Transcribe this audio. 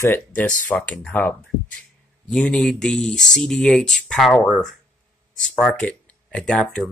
Fit this fucking hub. You need the CDH Power sprocket adapter.